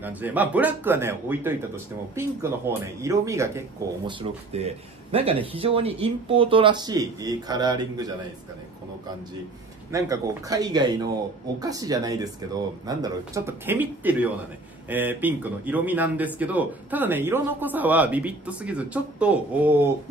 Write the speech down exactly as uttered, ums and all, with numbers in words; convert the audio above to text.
感じで、まあブラックはね置いといたとしても、ピンクの方ね、色味が結構面白くて、なんかね、非常にインポートらしいカラーリングじゃないですかね、この感じ。なんかこう海外のお菓子じゃないですけど、なんだろう、ちょっとケミってるようなね、えー、ピンクの色味なんですけど、ただね、色の濃さはビビッとすぎず、ちょっと